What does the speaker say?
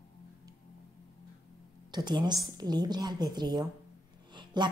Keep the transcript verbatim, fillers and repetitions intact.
Tú tienes libre albedrío. La